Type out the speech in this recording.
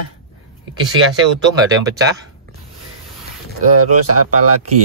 Kisi-kisi utuh, nggak ada yang pecah. Terus apalagi?